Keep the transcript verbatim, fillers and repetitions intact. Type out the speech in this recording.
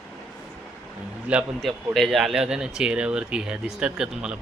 हिला पण त्या फोड्या ज्या आल्या होत्या ना चेहऱ्यावरती, ह्या दिसतात का तुम्हाला?